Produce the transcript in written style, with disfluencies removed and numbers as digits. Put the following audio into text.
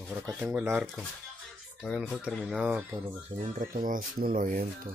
Por acá tengo el arco. Todavía no está terminado, pero pues en un rato más me lo aviento.